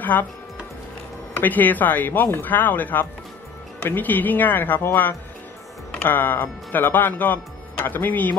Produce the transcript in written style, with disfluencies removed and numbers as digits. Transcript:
ครับ ไปเทใส่หม้อหุงข้าวเลยครับ เป็นวิธีที่ง่ายนะครับ เพราะว่า แต่ละบ้านก็อาจจะไม่มีหม้อ